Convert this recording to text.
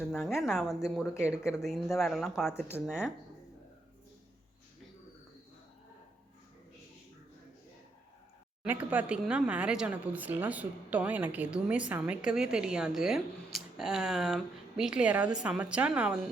இருந்தாங்க. நான் வந்து முறுக்கு எடுக்கிறது இந்த வேலைலாம் பார்த்துட்ருந்தேன். எனக்கு பார்த்திங்கன்னா மேரேஜ் ஆன புதுசுலலாம் சுத்தம், எனக்கு எதுவுமே சமைக்கவே தெரியாது. வீட்டில் யாராவது சமைச்சா நான்.